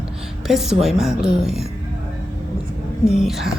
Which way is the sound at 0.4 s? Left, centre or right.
Centre.